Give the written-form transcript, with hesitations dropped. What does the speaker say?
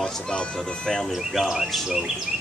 Talks about the family of God. So.